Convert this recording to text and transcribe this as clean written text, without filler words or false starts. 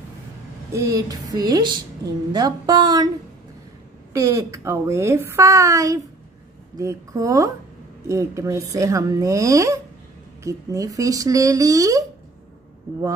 8 fish in the pond. Take away 5. देखो 8 में से हमने कितनी फिश ले ली?